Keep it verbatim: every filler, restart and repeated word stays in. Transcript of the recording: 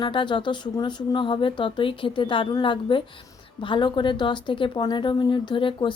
রান্নাটা যত শুকনো শুকনো হবে ততই খেতে দারুণ লাগবে। ভালো করে দশ থেকে পনেরো মিনিট ধরে কষিয়ে।